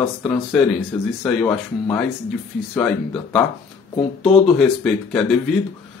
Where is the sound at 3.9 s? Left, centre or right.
Left.